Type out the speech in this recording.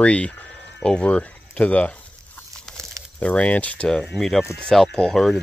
Over to the ranch to meet up with the South Poll herd.